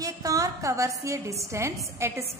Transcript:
A car covers a distance at a